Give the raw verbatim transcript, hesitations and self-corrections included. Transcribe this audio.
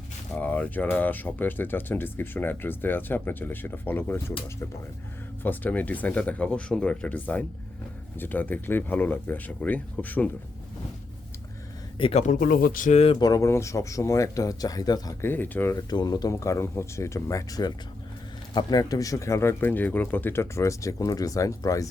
আর যারা শপে আসতে চাচ্ছেন, ডিসক্রিপশনে অ্যাড্রেস দেওয়া আছে, আপনি চাইলে সেটা ফলো করে চলে আসতে পারেন। ফার্স্ট আমি এই ডিজাইনটা দেখাবো, সুন্দর একটা ডিজাইন, যেটা দেখলেই ভালো লাগবে আশা করি, খুব সুন্দর। এই কাপড়গুলো হচ্ছে বরাবর মতো সবসময় একটা চাহিদা থাকে। এটার একটা অন্যতম কারণ হচ্ছে এটা ম্যাটেরিয়ালটা। আপনি একটা বিষয় খেয়াল রাখবেন যে এগুলো প্রতিটা ড্রেস, যে কোনো ডিজাইন, প্রাইস।